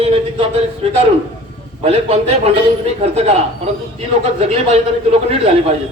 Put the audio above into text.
नैतिक जबाबदारी स्वीकारून भले कोणत्याही फंडातून तुम्ही खर्च करा, परंतु ती लोक जगली पाहिजेत आणि ती लोक नीट झाली पाहिजेत.